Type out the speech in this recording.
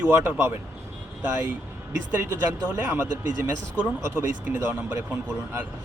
Water পাবেন। তাই বিস্তারিত জানতে হলে আমাদের পেজে মেসেজ করুন অথবা স্ক্রিনে দেওয়া নাম্বারে ফোন করুন। আর